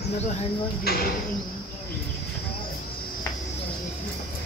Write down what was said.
मैं तो hand wash.